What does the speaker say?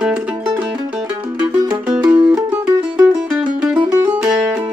(no speech)